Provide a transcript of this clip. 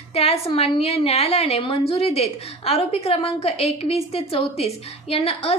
त्यास माननीय न्यायालयाने मंजुरी देत आरोपी क्रमांक 21 ते 34 यांना.